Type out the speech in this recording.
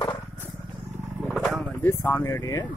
இதுதான் வந்து சாமியுடைய.